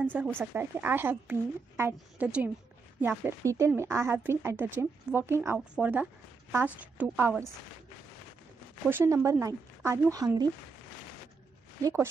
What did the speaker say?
Answer हो सकता है कि I have been at the gym, या फिर डिटेल में I have been at the gym working out for the past 2 hours. Question number 9, are you hungry? ये question.